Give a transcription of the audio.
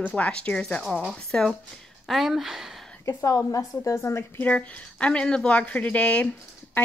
With last year's at all. So I guess I'll mess with those on the computer. I'm gonna end the vlog for today.